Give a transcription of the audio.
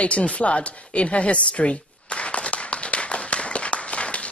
Flood in her history.